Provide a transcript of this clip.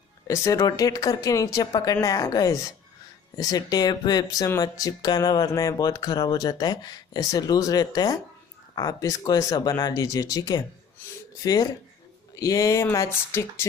ऐसे रोटेट करके नीचे पकड़ना है गाइस, ऐसे टेप वेप से मत चिपकाना वरना ये बहुत ख़राब हो जाता है। ऐसे लूज रहता है, आप इसको ऐसा बना लीजिए, ठीक है। फिर ये मैच स्टिक।